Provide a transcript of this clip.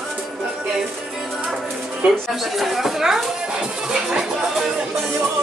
Oké. Goed. Achteraan.